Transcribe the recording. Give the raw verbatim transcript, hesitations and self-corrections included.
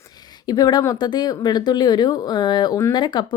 ഇപ്പോൾ ഇവിടെ മൊത്തത്തിൽ വെളുത്തുള്ളി ഒരു ഒന്നര കപ്പ്.